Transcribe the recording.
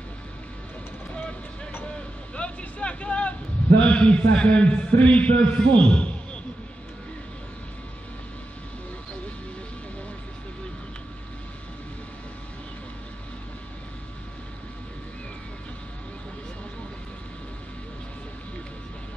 30 seconds. 30 seconds, 30 segundos.